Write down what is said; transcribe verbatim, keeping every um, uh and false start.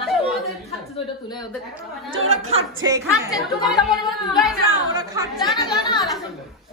ওরা খাচ্ছে এখানে। খাচ্ছে, একটু কথা বলে বলে তুলাই না। ওরা খাচ্ছে। জানা জানা।